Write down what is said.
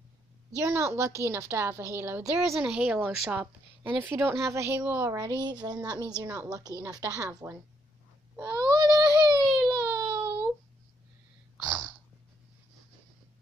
You're not lucky enough to have a halo. There isn't a halo shop, and if you don't have a halo already, then that means you're not lucky enough to have one. I want a halo!